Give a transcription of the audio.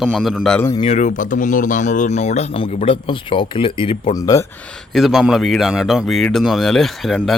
വന്നിട്ടുണ്ടായിരുന്നു. ഇനിയൊരു 100-300-400 എണ്ണം കൂടെ നമുക്കിവിടെ ഇപ്പം സ്റ്റോക്കിൽ ഇരിപ്പുണ്ട്. ഇതിപ്പോൾ നമ്മളെ വീടാണ് കേട്ടോ. വീടെന്ന് പറഞ്ഞാൽ രണ്ടാം